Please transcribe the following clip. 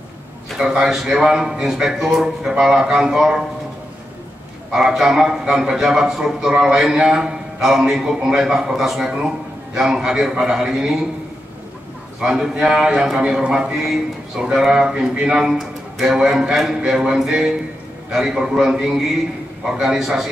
Sekretaris Dewan, Inspektur, Kepala Kantor, para camat dan pejabat struktural lainnya dalam lingkup pemerintah Kota Sungai Penuh yang hadir pada hari ini. Selanjutnya yang kami hormati Saudara pimpinan BUMN, BUMD dari perguruan tinggi, organisasi.